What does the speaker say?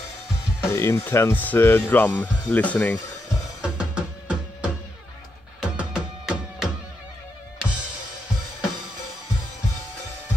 Intense drum listening.